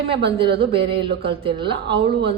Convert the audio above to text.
ಬಂದಿರೋದು, ಬೇರೆ ಎಲ್ಲೂ ಕಲ್ತಿರಲ್ಲ ಅವಳು. ಒಂದು.